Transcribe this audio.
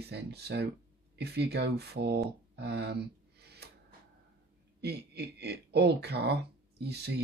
So if you go for AllCar, you see